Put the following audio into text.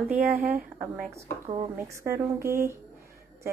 दिया है। अब मैं इसको मिक्स करूँगी।